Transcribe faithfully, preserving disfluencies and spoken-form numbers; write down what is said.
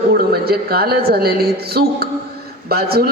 गुण म्हणजे काल झालेली चूक बाजूला.